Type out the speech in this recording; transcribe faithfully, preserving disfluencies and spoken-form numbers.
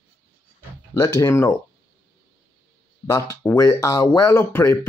Let him know that we are well prepared.